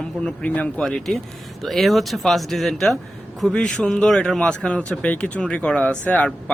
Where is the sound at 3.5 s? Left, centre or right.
Centre.